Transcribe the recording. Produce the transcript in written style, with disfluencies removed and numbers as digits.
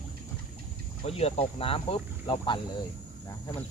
พอเหยื่อตกน้ำปุ๊บเราปั่นเลยนะให้มัน